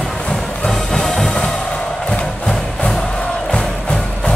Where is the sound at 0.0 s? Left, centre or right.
Centre.